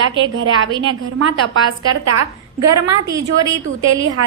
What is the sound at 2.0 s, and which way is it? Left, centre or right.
Speech, right.